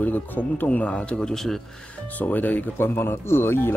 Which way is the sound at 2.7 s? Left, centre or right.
Left.